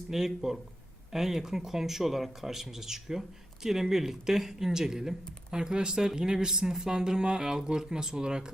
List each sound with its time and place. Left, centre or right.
0.1 s speech: centre